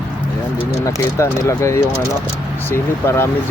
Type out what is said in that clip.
Ayan, di nyo nakita, nilagay yung ano, sili para medyo